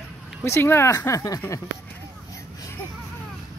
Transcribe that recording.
Pusinglah.